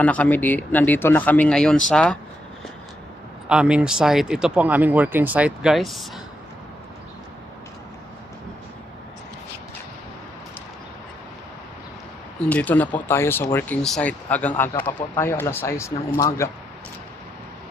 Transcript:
Nandito na kami ngayon sa aming site. Ito po ang aming working site, guys. Nandito na po tayo sa working site. Agang-aga pa po tayo, alas 6 ng umaga.